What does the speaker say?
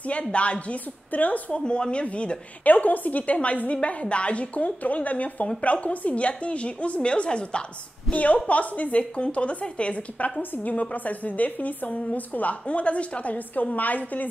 Ansiedade. Isso transformou a minha vida. Eu consegui ter mais liberdade e controle da minha fome para eu conseguir atingir os meus resultados. E eu posso dizer com toda certeza que para conseguir o meu processo de definição muscular, uma das estratégias que eu mais utilizei